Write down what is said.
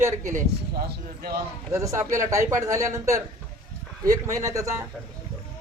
केले. आता जसं आपल्याला टायफॉइड झाल्यानंतर एक महिना त्याचा.